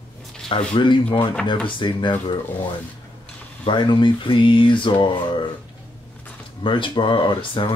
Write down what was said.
I really want Never Say Never on Vinyl Me Please or Merchbar or the Sound.